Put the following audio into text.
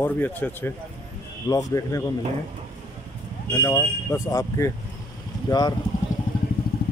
और भी अच्छे अच्छे ब्लॉग देखने को मिलेंगे। धन्यवाद। बस आपके प्यार।